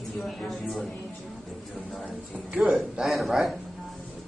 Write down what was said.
If you are not a teenager. Good. Diana, right?